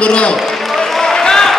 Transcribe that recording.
Torrado.